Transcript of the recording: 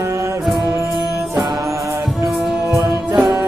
รุณจากดวงใจ